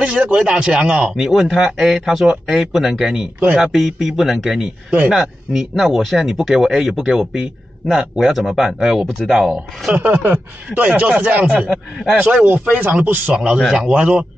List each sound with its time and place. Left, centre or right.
0.0 s speech: centre
9.9 s speech: right
11.7 s speech: centre
12.2 s speech: right
13.3 s speech: centre